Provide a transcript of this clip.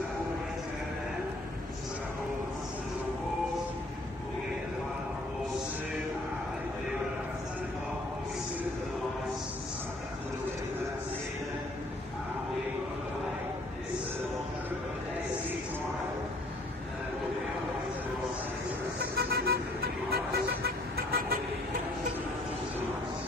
All ready to go now. Just about all the passengers on board. We'll be getting the pilot on board soon. I think we'll be around about 10 o'clock. We'll be smooth the lights, so captain will get them this evening, and we'll be underway. It's a long trip, got a day at sea tomorrow. We'll be on our way to Marseille, it's about 650 miles, and we'll be almost 9 tonight.